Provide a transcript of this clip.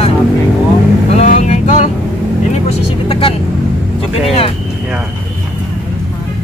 Kalau ngengkol, ini posisi ditekan. Oke, ya.